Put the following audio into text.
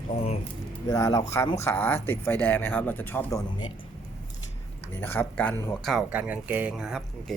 ตรงเวลาเราค้ำขาติดไฟแดงนะครับ เราจะชอบโดนตรงนี้ นี่นะครับกันหัวเข่ากันกางเกงนะครับกางเก